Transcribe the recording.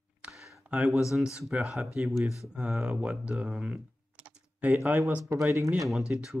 I wasn't super happy with what the AI was providing me. I wanted to